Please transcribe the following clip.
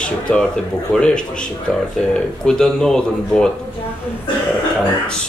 Shqiptarët e Bukureshtit, shqiptarët e kudo ndodhur në botë kanë.